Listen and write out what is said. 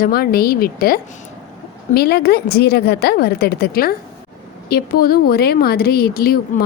கொஞ்சமாக நெய் விட்டு மிளகு ஜீரகத்தை வறுத்தெடுத்துக்கலாம். எப்போதும் ஒரே மாதிரி இட்லி உப்புமா.